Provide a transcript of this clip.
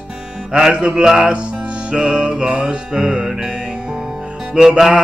As the blasts of us burning, the